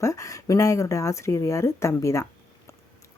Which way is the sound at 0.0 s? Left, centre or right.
Left.